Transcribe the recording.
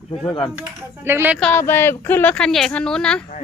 ช่วยๆ กัน เล็กๆ ก็เอาไปขึ้นรถคันใหญ่คันนู้นนะ